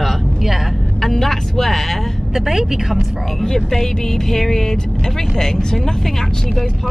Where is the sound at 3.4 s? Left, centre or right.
Centre.